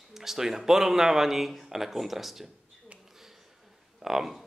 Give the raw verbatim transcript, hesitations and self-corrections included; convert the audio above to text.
Stojí na porovnávaní a na kontraste. A